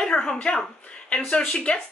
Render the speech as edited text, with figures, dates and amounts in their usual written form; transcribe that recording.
In her hometown. And so she gets